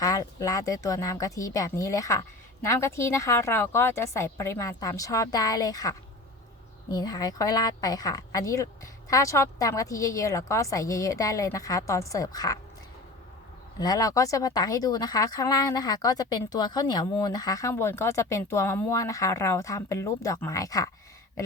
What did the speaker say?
ราดด้วยตัวน้ำกะทิแบบนี้เลยค่ะ น้ำกะทินะคะ เราก็จะใส่ปริมาณตามชอบได้เลยค่ะ นี่นะคะค่อยๆราดไปค่ะ อันนี้ถ้าชอบน้ำกะทิเยอะๆแล้วก็ใส่เยอะๆได้เลยนะคะ ตอนเสิร์ฟค่ะ แล้วเราก็จะมาตักให้ดูนะคะ ข้างล่างนะคะ ก็จะเป็นตัวข้าวเหนียวมูนนะคะ ข้างบนก็จะเป็นตัวมะม่วงนะคะ เราทำเป็นรูปดอกไม้ค่ะ